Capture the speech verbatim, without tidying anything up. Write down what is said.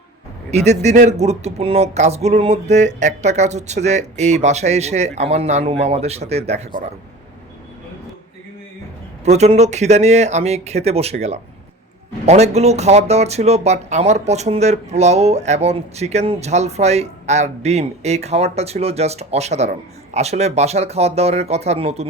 ঈদের দিনের গুরুত্বপূর্ণ কাজগুলোর মধ্যে একটা কাজ হচ্ছে যে এই বাসায় এসে আমার নানু মামাদের সাথে দেখা করা। প্রচণ্ড খিদা নিয়ে আমি খেতে বসে গেলাম। অনেকগুলো খাবার দাবার ছিল, বাট আমার পছন্দের পোলাও এবং চিকেন ঝাল ফ্রাই আর ডিম, এই খাবারটা ছিল জাস্ট অসাধারণ। আসলে বাসার খাবার দাবারের কথা নতুন।